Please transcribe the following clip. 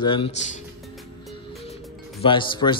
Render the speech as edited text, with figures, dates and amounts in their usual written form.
Vice President.